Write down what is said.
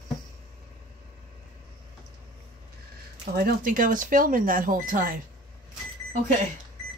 Oh, I don't think I was filming that whole time. Okay.